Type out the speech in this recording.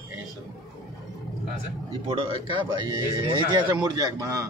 यही सब। कहाँ से? ये बॉर्डर का बा, ये यहाँ से मुड़ जाए। हाँ।